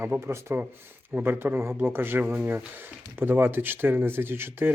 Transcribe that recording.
Або просто лабораторного блока живлення подавати 14,4.